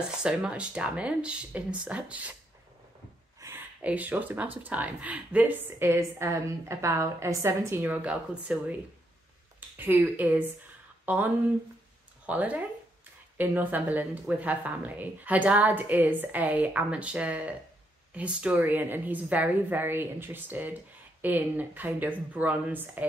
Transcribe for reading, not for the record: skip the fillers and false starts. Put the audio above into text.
So much damage in such a short amount of time. This is about a 17-year-old girl called Sylvie, who is on holiday in Northumberland with her family. Her dad is a amateur historian and he's very, very interested in kind of Bronze